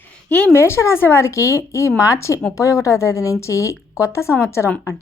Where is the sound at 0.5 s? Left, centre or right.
Left.